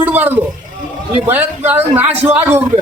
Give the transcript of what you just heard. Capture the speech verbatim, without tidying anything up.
ಬಿಡಬಾರ್ದು. ಈ ಭಯೋತ್ಪಾದನೆ ನಾಶವಾಗಿ ಹೋಗ್ಬೇಕು.